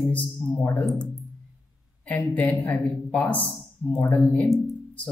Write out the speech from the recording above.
Is model, and then I will pass model name. So